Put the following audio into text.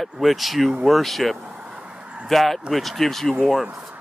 Which you worship, that which gives you warmth.